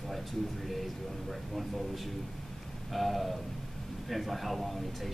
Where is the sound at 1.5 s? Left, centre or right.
Centre.